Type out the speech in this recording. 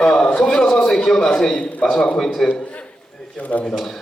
아, 송준호 선수의 기억나세요? 이 마지막 포인트. 네, 기억납니다.